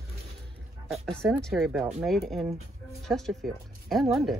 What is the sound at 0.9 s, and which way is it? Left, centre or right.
A woman's voice, centre.